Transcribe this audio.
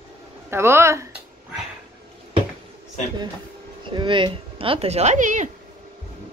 Tá boa? Sempre. Deixa eu ver. Ah, tá geladinha.